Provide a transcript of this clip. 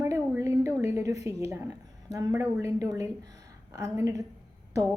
നമ്മുടെ ഉള്ളിന്റെ ഉള്ളിലൊരു ഫീലാണ്, നമ്മുടെ ഉള്ളിന്റെ ഉള്ളിൽ അങ്ങനൊരു.